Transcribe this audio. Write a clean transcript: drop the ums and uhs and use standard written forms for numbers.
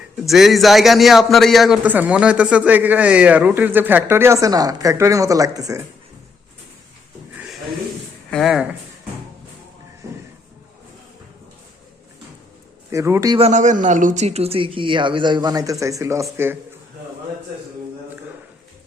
যেই জায়গা নিয়ে আপনারা ইয়া করতেছেন, মনে হইতেছে যে রুটির যে ফ্যাক্টরি আছে না, ফ্যাক্টরির মতো লাগতেছে। হ্যাঁ, রুটি বানাবেন না লুচি টুচি কি হাবি জাবি বানাইতে চাইছিল আজকে? হ্যাঁ, বানাতে চাইছিল, কিন্তু।